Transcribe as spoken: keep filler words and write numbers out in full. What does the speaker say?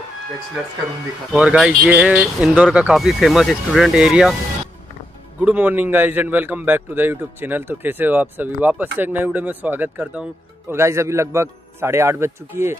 Bachelors का room दिखा। और गाइस ये है इंदौर का काफ़ी famous student area. Good morning guys and welcome back to the YouTube channel. तो कैसे हो आप सभी, वापस से एक नए वीडियो में स्वागत करता हूं। और गाइस अभी लगभग साढ़े आठ बज चुकी है।